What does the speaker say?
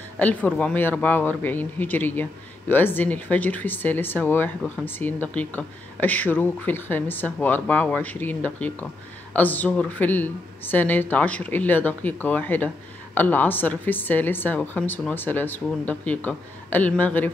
1444 هجرية. يؤذن الفجر في 3:51، الشروق في 5:24، الظهر في 12 إلا دقيقة واحدة، العصر في 3:35، المغرب.